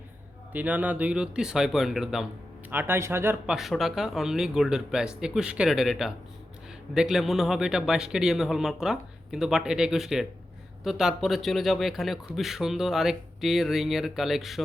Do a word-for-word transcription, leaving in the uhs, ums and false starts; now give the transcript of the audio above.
তিন আনা দুই রত্তি ছয় পয়েন্টের দাম আঠাইশ হাজার পাঁচশো টাকা অনলি গোল্ডের প্রাইস। একুশ ক্যারেটের এটা দেখলে মনে হবে এটা বাইশ carat EMA hallmark করা, কিন্তু বাট এটা একুশ ক্যারেট। তো তারপরে চলে যাবো এখানে খুবই সুন্দর আরেকটি রিংয়ের কালেকশন।